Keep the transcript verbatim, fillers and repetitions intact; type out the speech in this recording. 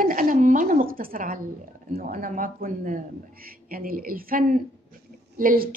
أنا ما أنا مقتصر على إنه أنا ما أكون، يعني الفن للكل.